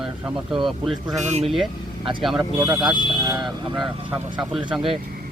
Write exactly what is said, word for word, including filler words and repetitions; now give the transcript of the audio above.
সমস্ত পুলিশ প্রশাসন মিলিয়ে আজকে আমরা পুরোটা কাজ আহ, আমরা সাফ- সাফল্যের সঙ্গে।